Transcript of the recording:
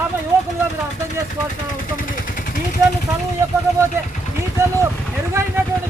గ్రామ యువకులుగా మీరు అర్థం చేసుకోవాల్సిన అవసరం ఉంది. టీచర్లు చదువు చెప్పకపోతే, టీచర్లు మెరుగైనటువంటి